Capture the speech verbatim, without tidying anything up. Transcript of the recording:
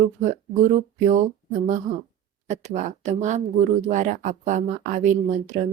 ગુરુભ્યો નમઃ અથવા તમામ ગુરુ દ્વારા આપવામાં આવેલ મંત્ર.